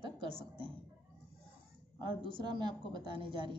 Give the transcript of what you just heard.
तक कर सकते हैं। और दूसरा मैं आपको बताने जा रही।